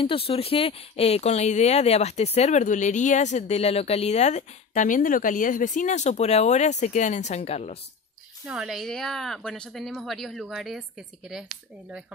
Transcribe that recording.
Surge con la idea de abastecer verdulerías de la localidad, también de localidades vecinas, o por ahora se quedan en San Carlos. No, la idea, bueno, ya tenemos varios lugares que si querés lo dejamos.